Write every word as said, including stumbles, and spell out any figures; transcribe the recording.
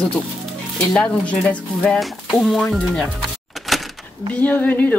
Et là donc je laisse couvert au moins une demi-heure. Bienvenue de